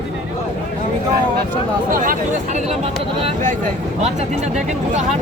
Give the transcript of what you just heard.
বাচ্চা তিনটা দেখেন, গোটা হাট।